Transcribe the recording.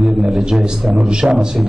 Le gesta, non riusciamo a seguire.